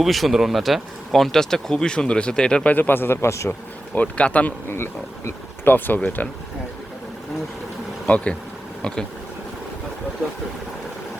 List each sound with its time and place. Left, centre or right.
0.0 s speech: centre
2.7 s speech: left
3.9 s speech: centre
4.7 s speech: left
8.0 s speech: centre